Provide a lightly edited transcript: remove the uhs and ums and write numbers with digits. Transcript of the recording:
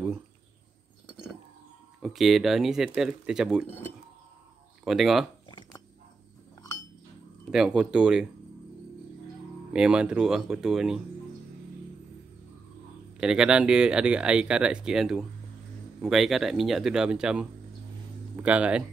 Okey, dah ni settle, kita cabut. Korang tengok ah. Tengok kotor dia. Memang teruk lah kotor ni. Kadang-kadang dia ada air karat sikit kan tu. Bukan air karat, minyak tu dah macam berkarat kan.